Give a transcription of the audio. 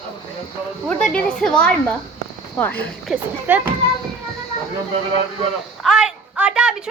Burada birisi var mı? Var. Kesinlikle. Ay, Arda abi.